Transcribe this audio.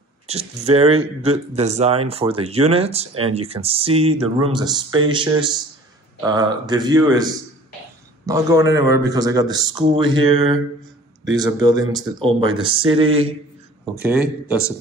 Just very good design for the unit, and you can see the rooms are spacious. The view is not going anywhere because I got the school here. These are buildings that owned by the city. Okay, that's a